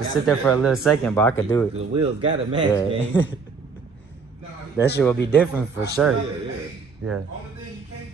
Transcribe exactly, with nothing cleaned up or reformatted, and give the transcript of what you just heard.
Sit there for a little second, but I could do it. The wheels gotta match, Yeah. gang. That shit will be different for sure. Yeah, yeah. Yeah.